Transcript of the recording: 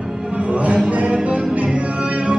I never knew you.